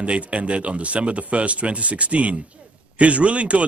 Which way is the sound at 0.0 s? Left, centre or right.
Right.